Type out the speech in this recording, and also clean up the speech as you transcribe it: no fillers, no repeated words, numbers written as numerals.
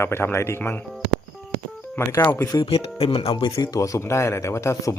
เอาไปทำอะไรดีอีกมั่ง มันก็เอาไปซื้อเพชรเอ้ยมันเอาไปซื้อตั๋วสุ่มได้แหละแต่ว่าถ้าสุ่ม